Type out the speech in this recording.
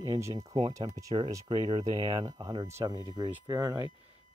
Engine coolant temperature is greater than 170 degrees Fahrenheit.